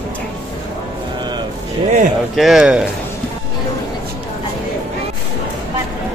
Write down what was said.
โอเค โอเค.